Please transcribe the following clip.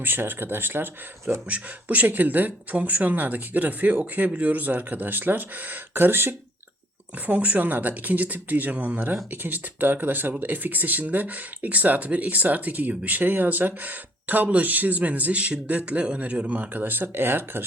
Arkadaşlar 4'müş. Bu şekilde fonksiyonlardaki grafiği okuyabiliyoruz arkadaşlar. Karışık fonksiyonlarda ikinci tip diyeceğim onlara. İkinci tipte arkadaşlar burada fx içinde x artı 1, x artı 2 gibi bir şey yazacak. Tablo çizmenizi şiddetle öneriyorum arkadaşlar. Eğer karışık